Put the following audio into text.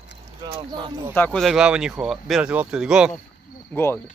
Tako da je glava njihova. Birate loptu ili gol? Gol.